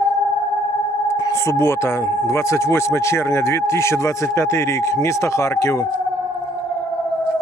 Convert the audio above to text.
Субота, 28 червня 2025 рік, місто Харків.